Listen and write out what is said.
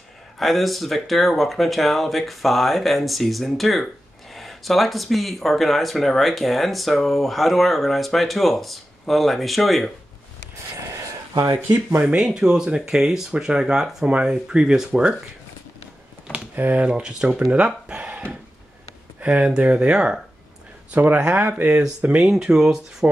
Hi, this is Victor. Welcome to my channel, Vic5 and Season 2. So I like to be organized whenever I can, so how do I organize my tools? Well, let me show you. I keep my main tools in a case, which I got from my previous work. And I'll just open it up. And there they are. So what I have is the main tools for